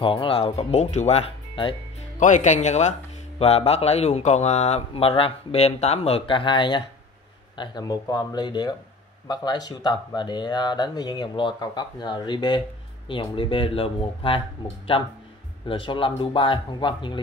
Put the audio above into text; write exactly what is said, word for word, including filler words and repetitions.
Khoảng là bốn triệu ba. Đấy, có cây canh nha các bác. Và bác lấy luôn con uh, Marantz bê em tám em ca hai nha. Đây là một con âm ly để bác lấy sưu tập và để đánh với những dòng loa cao cấp như là Ribe, những dòng Ribe L một hai, một trăm, L sáu lăm Dubai vân vân, những.